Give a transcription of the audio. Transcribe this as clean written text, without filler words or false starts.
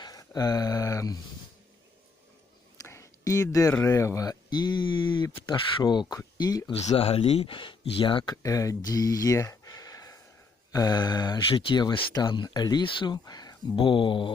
І дерева, і пташок, і взагалі як діє життєвий стан лісу, бо